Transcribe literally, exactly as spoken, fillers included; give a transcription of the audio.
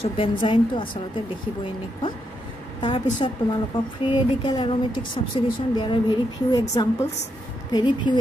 চ' বেনজাইনটো আচলতে দেখিব এনেকুৱা। তাৰপিছত তোমালোকৰ free radical aromatic substitution, there are very few examples, very few.